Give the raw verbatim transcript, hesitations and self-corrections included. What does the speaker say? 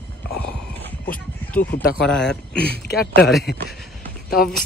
कस्तो खुट्टा खरा यार, क्याट अरे।